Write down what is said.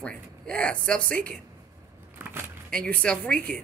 Yeah, self-seeking. And you self-reeking.